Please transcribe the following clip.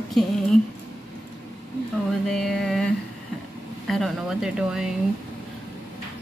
Over there. I don't know what they're doing.